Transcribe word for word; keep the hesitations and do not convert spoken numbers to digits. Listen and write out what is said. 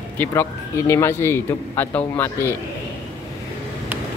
Kiprok ini masih hidup atau mati?